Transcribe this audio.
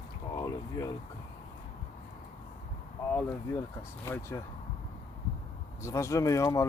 Ale wielka. Ale wielka, słuchajcie. Zważymy ją, ale.